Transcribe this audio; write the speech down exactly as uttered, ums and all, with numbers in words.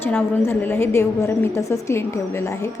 Kitchen आवरून झालेलं आहे. देवघर मी तसंच क्लीन ठेवलेलं आहे.